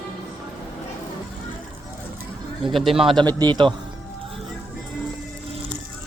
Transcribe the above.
Maganda yung mga damit dito.